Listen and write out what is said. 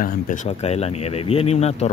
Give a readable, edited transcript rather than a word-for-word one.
Empezó a caer la nieve. Viene una tormenta.